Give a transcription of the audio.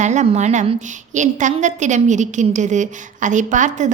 நல்ல மனம் என் தங்கத்திடம் இருக்கின்றது. அதை பார்த்து.